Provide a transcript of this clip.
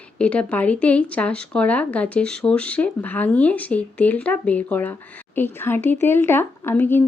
এটা বাড়িতেই চাষ করা গাছের সর্ষে ভাঙিয়ে সেই তেলটা বের করা। এই খাঁটি তেলটা আমি কিন্তু।